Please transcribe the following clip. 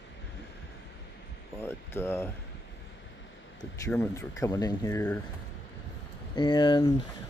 But the Germans were coming in here and